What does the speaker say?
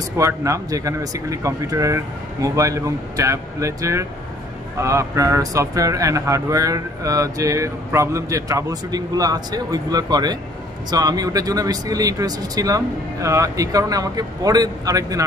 Squad নাম, যেখানে basically কম্পিউটারের, মোবাইল এবং ট্যাবলেটের আপনার software and hardware যে প্রবলেম, যে ট্রাবল শুটিংগুলো আছে ওইগুলো করে। সো আমি ওটার জন্য বেসিক্যালি ইন্টারেস্টেড ছিলাম। এই কারণে আমাকে পরে আরেকদিন।